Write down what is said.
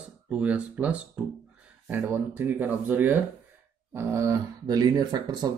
2s plus 2. And one thing you can observe here, the linear factors of